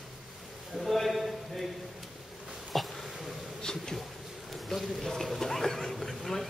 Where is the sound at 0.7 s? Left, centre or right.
Centre.